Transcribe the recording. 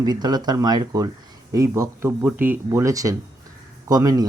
বিদ্যালয় তার মায়ের কোল, এই বক্তব্যটি বলেছেন কমেনিয়াস।